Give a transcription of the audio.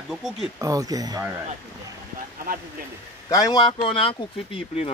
Go cook it. Okay. All right. Can you walk around and cook for people, you know?